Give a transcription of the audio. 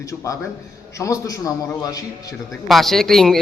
কিছু পাবেন সমস্ত সোনামুড়াবাসী সেটা থেকে। পাশে একটা।